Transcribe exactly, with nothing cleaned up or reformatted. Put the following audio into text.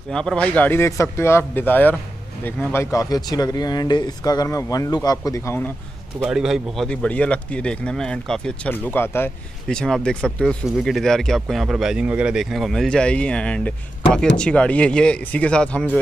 तो यहाँ पर भाई गाड़ी देख सकते हो आप, डिज़ायर देखने में भाई काफ़ी अच्छी लग रही है। एंड इसका अगर मैं वन लुक आपको दिखाऊँ ना तो गाड़ी भाई बहुत ही बढ़िया लगती है देखने में एंड काफ़ी अच्छा लुक आता है। पीछे में आप देख सकते हो सुजुकी डिज़ायर की आपको यहाँ पर बैजिंग वगैरह देखने को मिल जाएगी एंड काफ़ी अच्छी गाड़ी है ये। इसी के साथ हम जो।